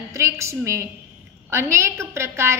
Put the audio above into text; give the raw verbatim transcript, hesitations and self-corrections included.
अंतरिक्ष में अनेक प्रकार।